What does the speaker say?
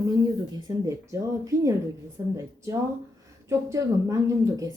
동맥류도 개선됐죠. 빈혈도 개선됐죠. 족저근막염도 개선.